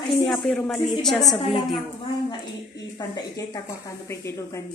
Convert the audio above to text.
Kanya pero maliit siya sa video. Nga ipanta ijay takwa kano pay lugan.